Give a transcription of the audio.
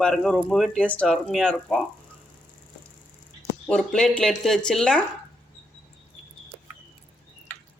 பாருங்கள், ரொம்பவே டேஸ்ட் அருமையாக இருக்கும். ஒரு பிளேட்டில் எடுத்து வச்சிடலாம்.